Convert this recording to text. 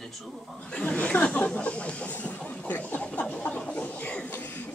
Êtes sourd, hein.